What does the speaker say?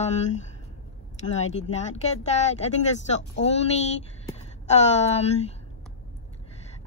No, I did not get that. I think that's the only